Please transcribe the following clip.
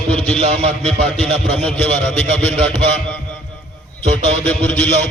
જિલ્લા આમ આદમી પાર્ટીના પ્રમુખ એવા રાધિકાબેન રાઠવા, છોટાઉદેપુર જિલ્લા.